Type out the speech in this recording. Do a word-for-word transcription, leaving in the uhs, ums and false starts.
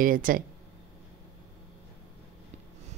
বেড়ে যায়।